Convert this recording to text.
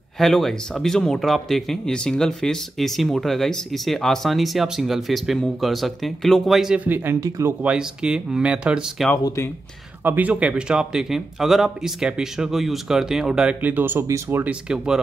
Hello guys, अभी जो motor आप देख रहे हैं ये single phase AC motor है गाइस। इसे आसानी से आप सिंगल फेस पे मूव कर सकते हैं। क्लॉकवाइज या फिर एंटी क्लॉकवाइज के मेथड्स क्या होते हैं। अभी जो कैपेसिटर आप देख रहे हैं, अगर आप इस कैपेसिटर को यूज़ करते हैं और डायरेक्टली 220 वोल्ट इसके ऊपर